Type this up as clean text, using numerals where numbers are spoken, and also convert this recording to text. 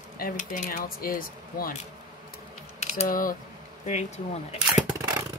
Everything else is 1. So, 3, 2, 1, let it rip.